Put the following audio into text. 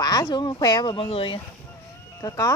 Quả xuống khoe mà mọi người. Có.